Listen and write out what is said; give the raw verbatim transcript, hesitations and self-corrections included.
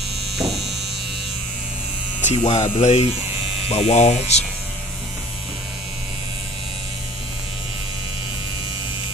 T Y Blade by Walls.